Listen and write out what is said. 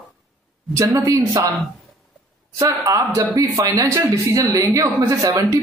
जन्नती इंसान। सर आप जब भी फाइनेंशियल डिसीजन लेंगे उसमें से 70